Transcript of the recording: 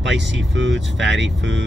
Spicy foods, fatty foods.